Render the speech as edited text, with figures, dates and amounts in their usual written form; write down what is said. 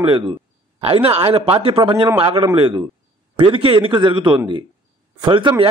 లేదు. అయినా ఆయన పార్టీ ప్రభంజనం ఆగడం లేదు. పేరుకే ఎన్నిక జరుగుతోంది. ఫలితం.